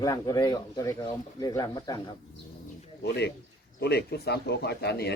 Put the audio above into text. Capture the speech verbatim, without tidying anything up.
ล่างตัวใดออกตัวใดก็เอาเลขล่างมาตั้งครับ ตัวเลขตัวเลขชุดสามตัวของอาจารย์นี่